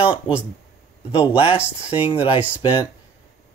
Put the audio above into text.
Was the last thing that I spent.